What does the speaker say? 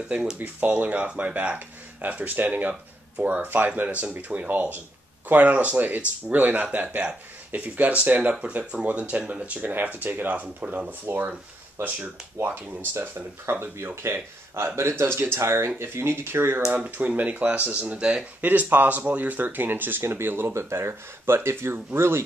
The thing would be falling off my back after standing up for our 5 minutes in between hauls. And quite honestly, it's really not that bad. If you've got to stand up with it for more than 10 minutes, you're going to have to take it off and put it on the floor. And unless you're walking and stuff, then it'd probably be okay. But it does get tiring. If you need to carry it around between many classes in the day, it is possible your 13 inch is going to be a little bit better. But if you're really